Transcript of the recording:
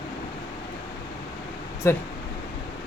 चल.